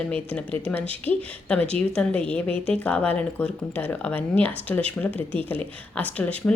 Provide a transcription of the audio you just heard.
జన్మ ఎత్తిన ప్రతి మనిషికి తమ జీవితంలో ఏవైతే కావాలని కోరుకుంటారో అవన్నీ అష్టలక్ష్ముల ప్రతీకలే. అష్టలక్ష్ములు.